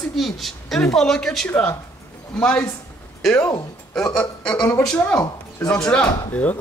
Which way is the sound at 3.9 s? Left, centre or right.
Centre.